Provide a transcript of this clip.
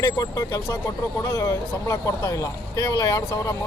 ಕೊಟ್ಟು ಕೆಲಸ ಕೊಟ್ಟರು ಕೂಡ ಸಂಬಳ ಕೊಡ್ತಾ ಇಲ್ಲ. ಕೇವಲ 2000.